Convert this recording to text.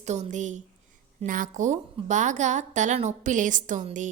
నాకు బాగా తలనొప్పిలేస్తోంది.